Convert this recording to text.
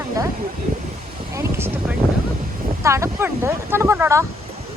ഉണ്ട്, എനിക്കിഷ്ടപ്പെട്ടു. തണുപ്പുണ്ട്. തണുപ്പുണ്ടോടാ?